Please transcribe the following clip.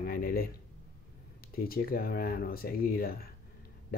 Ngày này lên thì chiếc camera nó sẽ ghi là.